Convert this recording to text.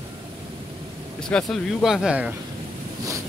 इसका असल व्यू कहाँ से आएगा?